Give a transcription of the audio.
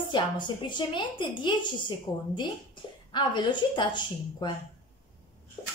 Stiamo semplicemente 10 secondi a velocità 5.